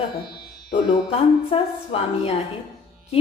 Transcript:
तो लोकांचा स्वामी आहे.